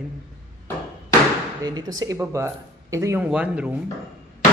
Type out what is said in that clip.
Then dito sa ibaba, ito yung one room.